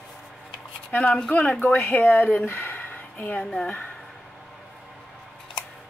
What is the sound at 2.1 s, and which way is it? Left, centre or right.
Speech, left.